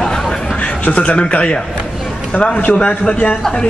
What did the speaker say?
Je te souhaite la même carrière. Ça va, mon petit Aubin, tout va bien? Allez.